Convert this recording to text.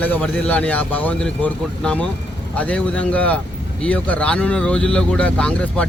వర్ధిల్లాలని ఆ భగవంతుని కోరుకుంటున్నాము. అదేవిధంగా ఈ యొక్క రానున్న రోజుల్లో కూడా కాంగ్రెస్ పార్టీ.